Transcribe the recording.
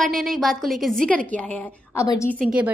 ने एक बात को लेकर जिक्र किया है। अब अरिजीत सिंह के।